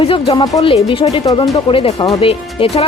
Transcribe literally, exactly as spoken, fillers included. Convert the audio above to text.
অভিযোগ জমা পড়লে বিষয়টি তদন্ত করে দেখা হবে। এছাড়া।